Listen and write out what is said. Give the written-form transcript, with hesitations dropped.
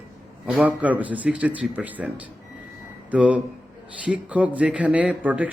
অবাক করার বিষয়, 63%। তো শিক্ষক যেখানে প্রোটেকশন।